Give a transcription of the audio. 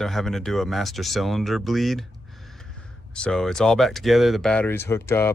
They're having to do a master cylinder bleed. So it's all back together. The battery's hooked up.